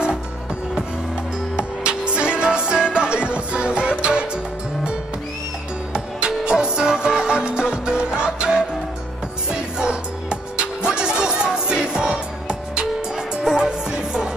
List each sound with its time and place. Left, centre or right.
1.6 s music: centre
5.9 s music: centre